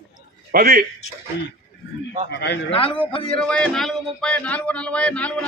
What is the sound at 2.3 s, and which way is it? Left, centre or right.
Speech, left.